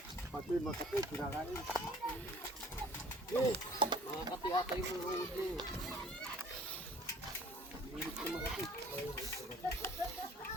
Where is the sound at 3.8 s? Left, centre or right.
Right.